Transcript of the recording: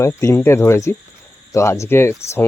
নয়, তিনটে ধরেছি। তো আজকে।